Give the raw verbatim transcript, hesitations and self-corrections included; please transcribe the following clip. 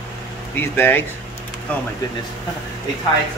These bags, oh my goodness, they tie it so